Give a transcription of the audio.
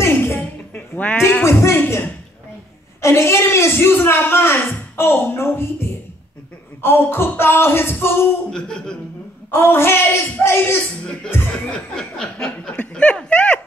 Thinking. Wow. Think we're thinking. And the enemy is using our minds. Oh, no, he didn't. On cooked all his food. On had his babies.